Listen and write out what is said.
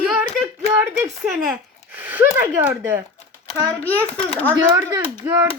Gördük gördük seni. Şu da gördü. Terbiyesiz. Gördü gördü.